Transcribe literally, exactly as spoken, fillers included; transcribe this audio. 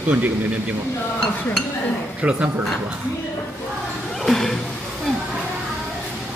炖这个绵绵冰了，好吃，吃了三份了是吧？嗯。